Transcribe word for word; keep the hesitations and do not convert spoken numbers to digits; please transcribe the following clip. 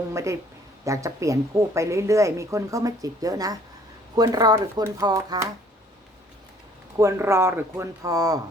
ไม่ได้อยากจะเปลี่ยนคู่ไปเรื่อยๆ มีคนเข้ามาจีบเยอะนะ ควรรอหรือควรพอคะ ควรรอหรือควรพอ